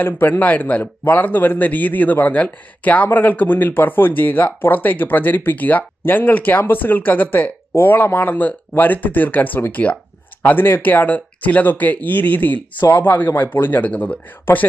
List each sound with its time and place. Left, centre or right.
0.0 s speech: left